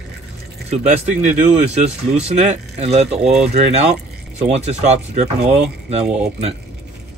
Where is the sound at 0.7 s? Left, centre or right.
Right.